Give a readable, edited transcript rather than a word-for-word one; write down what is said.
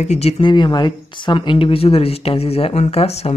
कि जितने भी हमारे सम इंडिविजुअल रेजिस्टेंसेज है उनका सम।